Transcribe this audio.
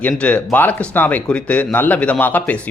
என்று பாலகிருஷ்ணாவை குறித்து நல்ல விதமாக பேசி.